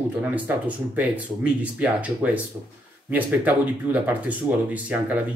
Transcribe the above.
Non è stato sul pezzo, mi dispiace questo, mi aspettavo di più da parte sua, lo dissi anche alla